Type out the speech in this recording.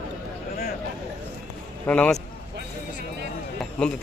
నమస్తే. ముందు.